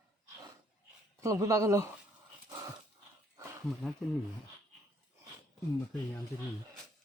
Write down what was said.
ท่านลงขึ้นมากันเร็ว เหมือนน่าจะหนีอะ มันพยายามจะหนี